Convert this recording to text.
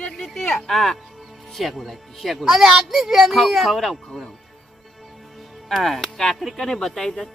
આ શેગો લાગી, શેગો. અરે આટલી જ વેની યાર. ખવડાવ ખવડાવ. આ કાકડી કને બતાવી દે.